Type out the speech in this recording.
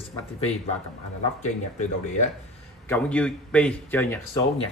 Smart TV và cổng analog chơi nhạc từ đầu đĩa, cổng USB chơi nhạc số, nhạc.